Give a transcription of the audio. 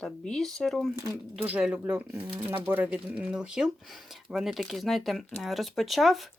Та бісеру. Дуже я люблю набори від Mill Hill. Вони такі, знаєте, розпочав.